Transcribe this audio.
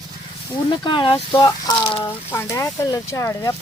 पूर्ण काळा असतो, पांढऱ्या कलरच्या आडव्या.